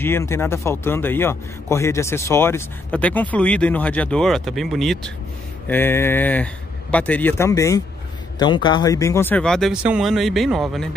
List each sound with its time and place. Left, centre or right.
0.0 s speech: centre